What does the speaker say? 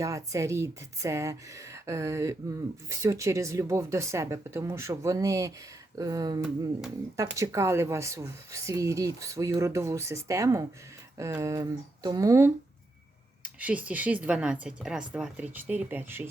Це рід, це все через любов до себе, тому що вони так чекали вас в свій рід, в свою родову систему. Тому 6 і 6, 12. Раз, два, три, чотири, п'ять, шість.